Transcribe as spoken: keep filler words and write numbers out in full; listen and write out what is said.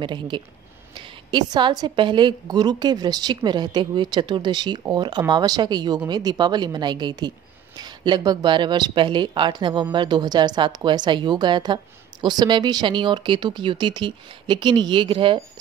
में रहेंगे। इस साल से पहले गुरु के वृश्चिक में रहते हुए चतुर्दशी और अमावस्या के योग में दीपावली मनाई गई थी। लगभग बारह वर्ष पहले आठ नवंबर दो हज़ार सात को ऐसा योग आया था। उस समय भी शनि और केतु की युति थी, लेकिन ये ग्रह।